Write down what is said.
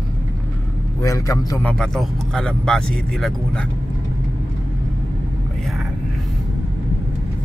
Welcome to Mabato, Calamba City, Laguna. Ayan.